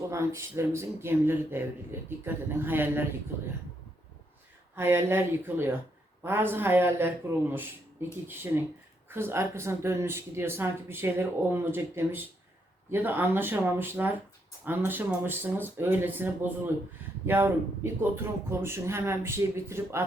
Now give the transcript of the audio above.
Olan kişilerimizin gemileri devriliyor. Dikkat edin, hayaller yıkılıyor. Hayaller yıkılıyor. Bazı hayaller kurulmuş iki kişinin. Kız arkasına dönmüş gidiyor, sanki bir şeyler olmayacak demiş. Ya da anlaşamamışlar. Anlaşamamışsınız, öylesine bozuluyor. Yavrum, ilk oturun konuşun, hemen bir şeyi bitirip.